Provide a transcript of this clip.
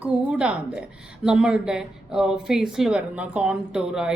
കൂടാതെ നമ്മളുടെ ഫേസിൽ വരുന്ന കോൺടൂർ.